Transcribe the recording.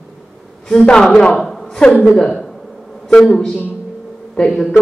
知道要趁这个真如心的一个根。